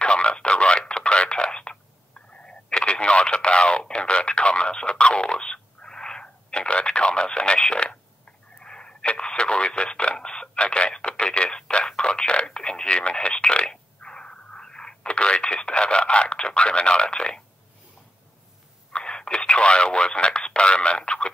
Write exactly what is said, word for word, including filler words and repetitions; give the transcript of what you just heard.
Commas, the right to protest. It is not about, inverted commas, a cause, inverted commas, an issue. It's civil resistance against the biggest death project in human history, the greatest ever act of criminality. This trial was an experiment with